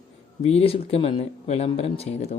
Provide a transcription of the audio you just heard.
വീര്യശുൽക്കമെന്ന് വിളംബരം ചെയ്തതും.